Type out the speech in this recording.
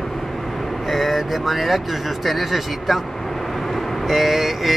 De manera que si usted necesita